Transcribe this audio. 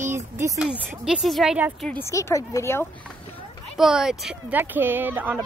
This is right after the skate park video, but that kid on the